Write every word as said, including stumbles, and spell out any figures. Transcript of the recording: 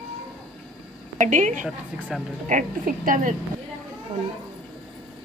ಅಡ್ಡಿ. Six hundred. Correct six hundred.